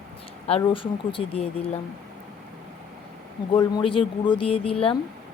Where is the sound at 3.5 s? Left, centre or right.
Centre.